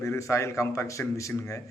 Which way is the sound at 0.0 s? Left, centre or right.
Left.